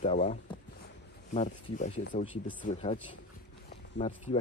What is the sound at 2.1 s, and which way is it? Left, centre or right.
Speech, left.